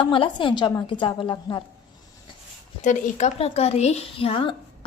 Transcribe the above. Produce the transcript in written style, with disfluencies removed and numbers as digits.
मलाच यांच्या मागे जावं लागणार. तर एका प्रकारे ह्या.